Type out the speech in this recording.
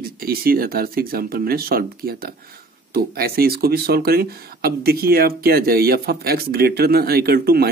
इसी आधार से एग्जाम्पल मैंने सॉल्व किया था, तो ऐसे ही इसको भी सॉल्व करेंगे। अब देखिए आप क्या जाए, f of x greater than equal to।